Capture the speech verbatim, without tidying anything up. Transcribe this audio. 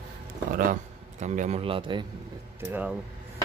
Ahora cambiamos la T de este lado.